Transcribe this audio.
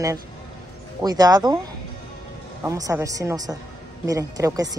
Tener cuidado. Vamos a ver si nos... Miren, creo que sí.